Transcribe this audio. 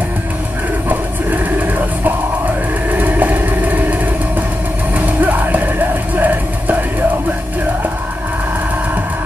Liberty is mine. Annihilating the human.